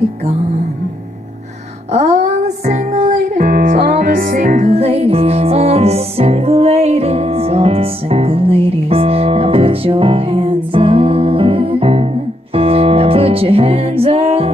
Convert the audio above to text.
Gone. All the single ladies, all the single ladies, all the single ladies, all the single ladies. Now put your hands up. Now put your hands up.